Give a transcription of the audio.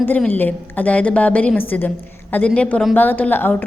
മന്ദിരമില്ലേ, അതായത് ബാബരി മസ്ജിദ്, അതിന്റെ പുറംഭാഗത്തുള്ള ഔട്ടർ.